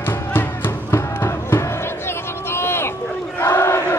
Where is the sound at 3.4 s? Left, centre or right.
Left.